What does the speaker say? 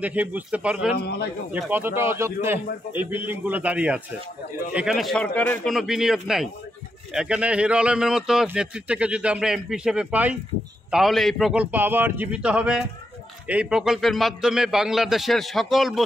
দেখেই বুঝতে পারবেন যে কতটা অযত্নে এই বিল্ডিংগুলো দাঁড়িয়ে আছে। এখানে সরকারের কোনো বিনিয়োগ নাই। এখানে হিরো আলমের মতো নেতৃত্বকে যদি আমরা এমপি হিসেবে পাই, তাহলে এই প্রকল্প আবার জীবিত হবে। এই প্রকল্পের মাধ্যমে বাংলাদেশের সকল।